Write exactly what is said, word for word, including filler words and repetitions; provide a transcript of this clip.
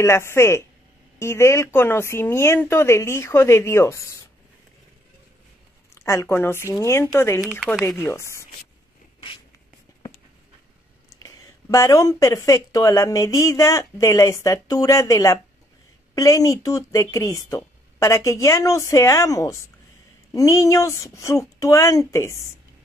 La fe y del conocimiento del Hijo de Dios. Al conocimiento del Hijo de Dios. Varón perfecto a la medida de la estatura de la plenitud de Cristo, para que ya no seamos niños fluctuantes,